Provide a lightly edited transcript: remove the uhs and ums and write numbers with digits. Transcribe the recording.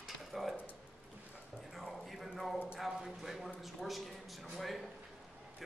I thought, even though Appley played one of his worst games in a way,